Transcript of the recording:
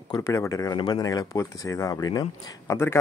குறிப்பிடப்பட்டிருக்கிற நிபந்தனைகளை பூர்த்தி செய்தா அப்படின்னு. அதற்காக.